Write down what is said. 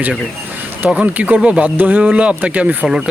যাবে। তখন কি করব, বাধ্য হয়ে হলো আপনাকে আমি ফলোটা।